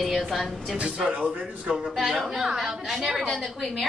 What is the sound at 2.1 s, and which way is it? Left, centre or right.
A woman's voice, centre.